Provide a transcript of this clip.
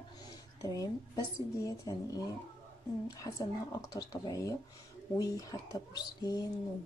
تمام. بس ديت يعني إيه، حاسه انها أكتر طبيعية، وحتى بورسلين.